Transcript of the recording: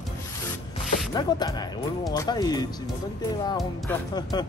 そんなことはない。俺も若いうち戻りてえわ、ほんと。